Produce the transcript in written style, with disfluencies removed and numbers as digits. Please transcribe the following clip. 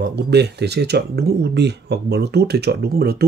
USB thì sẽ chọn đúng USB, hoặc Bluetooth thì chọn đúng Bluetooth.